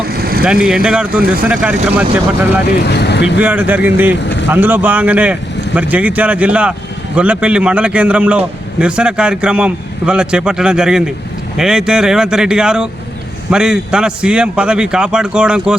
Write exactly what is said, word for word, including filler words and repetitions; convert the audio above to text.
దాన్ని ఎండగడుతూ నిరసన కార్యక్రమాలు చేపట్టాలని పిలుపునివ్వడం జరిగింది. అందులో భాగంగానే మరి జగిత్యాల జిల్లా గొల్లపల్లి మండల కేంద్రంలో నిరసన కార్యక్రమం ఇవాళ చేపట్టడం జరిగింది. ఏదైతే రేవంత్ రెడ్డి గారు మరి తన సీఎం పదవి కాపాడుకోవడం కోసం.